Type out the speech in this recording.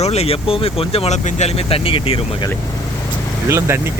ரோட்டில் எப்போவுமே கொஞ்சம் மழை பெஞ்சாலுமே தண்ணி கட்டிடும் மக்களே. இதெல்லாம் தண்ணி.